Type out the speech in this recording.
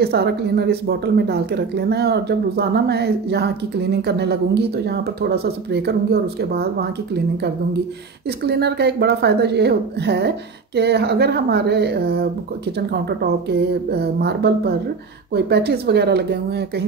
ये सारा क्लीनर इस बॉटल में डाल के रख लेना है और जब रोज़ाना मैं यहाँ की क्लीनिंग करने लगूंगी तो यहाँ पर थोड़ा सा स्प्रे करूँगी और उसके बाद वहाँ की क्लीनिंग कर दूँगी। इस क्लीनर का एक बड़ा फ़ायदा ये है कि अगर हमारे kitchen counter top के मार्बल पर कोई पैचेस वगैरह लगे हुए हैं, कहीं।